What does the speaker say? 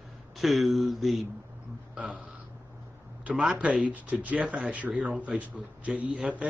to my page, to Jeff Asher here on Facebook, Jeffasher.